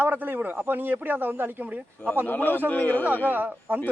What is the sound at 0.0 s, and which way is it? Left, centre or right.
A man's voice, right.